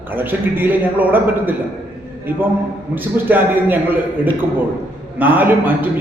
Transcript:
Collection കിട്ടിയില്ലേ ഞങ്ങൾ ഓടാൻ പറ്റത്തില്ല. ഇപ്പം മുനിസിപ്പൽ സ്റ്റാൻഡിൽ നിന്ന് ഞങ്ങൾ എടുക്കുമ്പോൾ 4ഉം 5ഉം.